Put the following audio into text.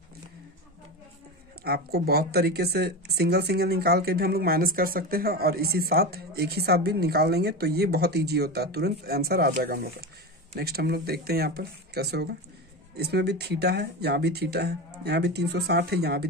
आपको बहुत तरीके से सिंगल सिंगल निकाल के भी हम लोग माइनस कर सकते हैं और इसी साथ एक ही साथ भी निकाल लेंगे तो ये बहुत ईजी होता है, तुरंत आंसर आ जाएगा हम लोग का। नेक्स्ट हम लोग देखते हैं यहाँ पर कैसे होगा। इसमें भी थीटा है, यहाँ भी थीटा है, यहाँ भी 360 है, यहाँ भी।